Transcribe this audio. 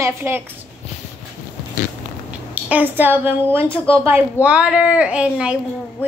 Netflix and stuff, and we went to go buy water, and we